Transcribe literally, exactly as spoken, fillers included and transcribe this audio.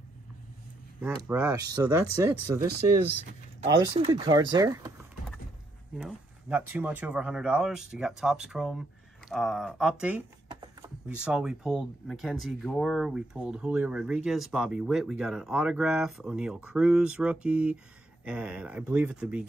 Matt Brash. So that's it. So this is, uh, there's some good cards there. You know, not too much over a hundred dollars. You got Topps Chrome uh, update. We saw we pulled Mackenzie Gore. We pulled Julio Rodriguez, Bobby Witt. We got an autograph, Oneil Cruz rookie. And I believe at the beginning,